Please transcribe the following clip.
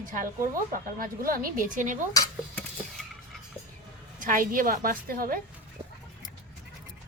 ঝাল করব। পাকাল মাছগুলো আমি বেছে নেব, ছাই দিয়ে বাছতে হবে।